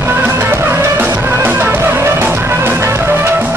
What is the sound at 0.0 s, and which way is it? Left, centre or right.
Music, right.